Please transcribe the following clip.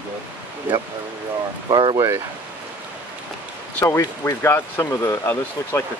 Yep. There we are. Far away. So we've got some of the, this looks like the